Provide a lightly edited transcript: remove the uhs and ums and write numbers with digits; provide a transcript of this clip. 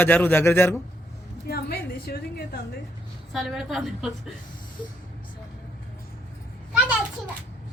జరుగు, దగ్గర జరుగు. ఈ అమ్మాయింది షూటింగ్ అవుతుంది. చలి పెడతాంది.